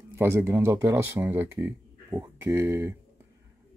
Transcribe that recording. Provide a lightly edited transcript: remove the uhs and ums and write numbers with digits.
Fazer grandes alterações aqui, porque